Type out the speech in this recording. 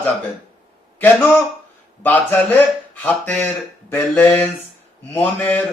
বাজাবেন। কেন বাজালে হাতের ব্যালেন্স, মনের।